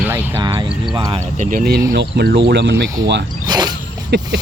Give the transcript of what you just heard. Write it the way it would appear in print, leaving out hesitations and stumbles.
ไล่กาอย่างที่ว่าแหละแต่เดี๋ยวนี้นกมันรู้แล้วมันไม่กลัว